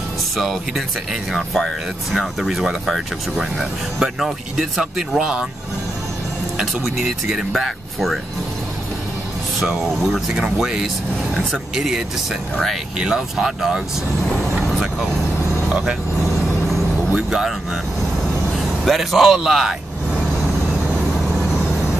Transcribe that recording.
So he didn't set anything on fire. That's not the reason why the fire trucks were going there. But no, he did something wrong, and so we needed to get him back for it. So we were thinking of ways, and some idiot just said, all right, he loves hot dogs. I was like, oh, okay. Well, we've got him then. That is all a lie.